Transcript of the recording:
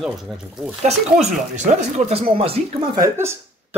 Sind aber schon ganz schön groß. Das sind große Lollis, ne? Das sind groß, dass man auch mal sieht, guck mal im Verhältnis.